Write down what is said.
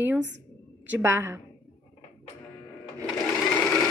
De barra.